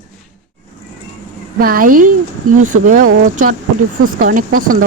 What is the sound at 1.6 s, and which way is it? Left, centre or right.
Speech, right.